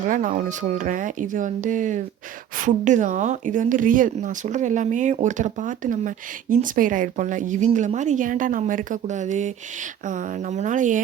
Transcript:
நான் ஒன்று சொல்கிறேன். இது வந்து ஃபுட்டு தான். இது வந்து ரியல். நான் சொல்கிறது எல்லாமே ஒருத்தரை பார்த்து நம்ம இன்ஸ்பயர் ஆகிருப்போம்ல, இவங்கள மாதிரி ஏன்டா நம்ம இருக்கக்கூடாது, நம்மளால் ஏன்.